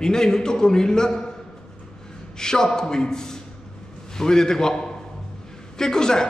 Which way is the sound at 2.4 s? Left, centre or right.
Centre.